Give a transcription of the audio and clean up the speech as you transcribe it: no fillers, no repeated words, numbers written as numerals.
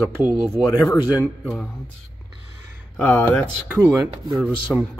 A pool of whatever's in, well, that's coolant. There was some